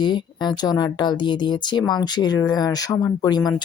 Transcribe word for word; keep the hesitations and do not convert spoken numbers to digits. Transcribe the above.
চনার ডাল দিয়ে দিয়েছি, মাংসের সমান পরিমাণ।